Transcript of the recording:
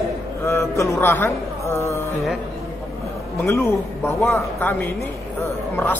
Kelurahan mengeluh bahwa kami ini merasa